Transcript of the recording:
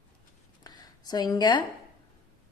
So இங்கே.